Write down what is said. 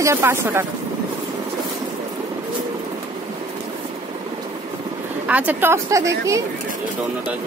500 টাকা। আচ্ছা, টপসটা দেখি।